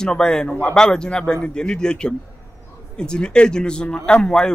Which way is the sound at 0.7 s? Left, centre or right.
Centre.